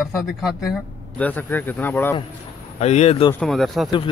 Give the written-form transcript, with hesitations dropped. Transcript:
मदरसा दिखाते हैं, देख सकते हैं कितना बड़ा। और ये दोस्तों मदरसा सिर्फ।